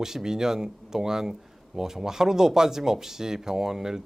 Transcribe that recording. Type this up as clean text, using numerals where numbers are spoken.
52년 동안 뭐 정말 하루도 빠짐없이 병원을